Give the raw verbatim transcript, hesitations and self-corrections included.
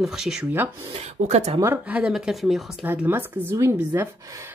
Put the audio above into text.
شي شوية وكتعمر. هذا ما كان فيما يخص لهذا الماسك، زوين بزاف.